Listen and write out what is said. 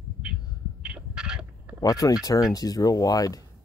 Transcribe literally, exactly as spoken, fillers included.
Watch when he turns. He's real wide.